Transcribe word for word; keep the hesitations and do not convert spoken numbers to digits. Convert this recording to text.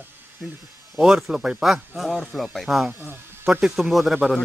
Overflow ಪೈಪಾ? Overflow pipe. ಹಾಂ, ತೊಟ್ಟಿ ತುಂಬೋದ್ರೆ ಬರೋ.